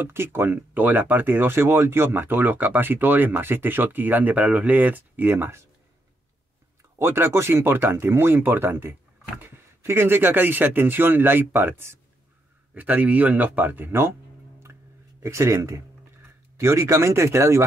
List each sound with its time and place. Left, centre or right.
0.0 s speech: right
7.0 s speech: right
15.2 s speech: right